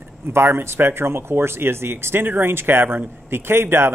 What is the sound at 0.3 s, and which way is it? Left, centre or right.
Speech, right.